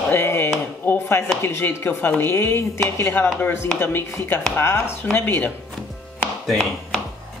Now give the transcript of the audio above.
Ou faz daquele jeito que eu falei. Tem aquele raladorzinho também que fica fácil, né, Bira? Tem.